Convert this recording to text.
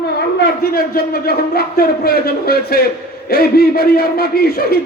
আল্লাহর দ্বীনের জন্য যখন রক্তের প্রয়োজন হয়েছে, এই বিবাড়িয়ার মাটি শহীদ।